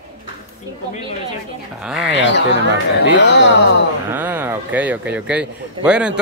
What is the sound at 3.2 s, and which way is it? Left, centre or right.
Speech, left.